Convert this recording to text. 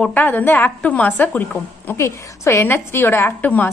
போட்டால் அது வந்து ஆக்டிவ் மாஸை குறிக்கும். Okay, so NH3யோட active mass.